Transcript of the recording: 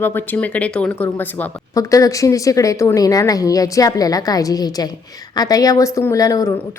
पश्चिमेकडे तोंड करून बसवावं. फक्त दक्षिण दिशेकडे तोंड येणार नाही याची आपल्याला काळजी घ्यायची आहे. आता या वस्तू मुलांवरून.